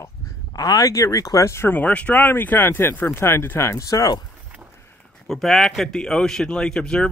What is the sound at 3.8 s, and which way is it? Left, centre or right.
Speech, left.